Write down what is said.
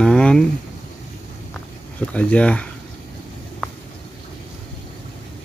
Masuk aja.